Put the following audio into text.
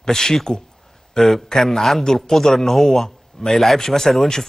باتشيكو كان عنده القدرة ان هو ما يلعبش مثلا ونش في.